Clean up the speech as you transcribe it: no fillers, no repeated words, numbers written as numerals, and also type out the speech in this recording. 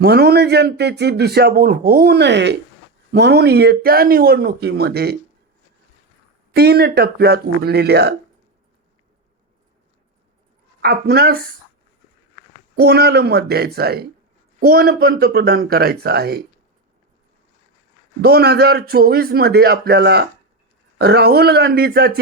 म्हणून जनतेची दिशाभूल होऊ नये म्हणून येत्या निवडणुकीमध्ये तीन टप्प्यात उरलेल्या आपणास कोणाला मत द्यायचं आहे, कोण पंतप्रधान करायचं आहे. 2024मध्ये आपल्याला राहुल गांधीचा.